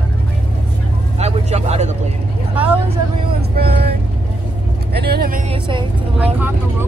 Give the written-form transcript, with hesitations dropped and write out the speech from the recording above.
I would jump out of the plane. How is everyone's brunch? Anyone have anything to say to the vlog?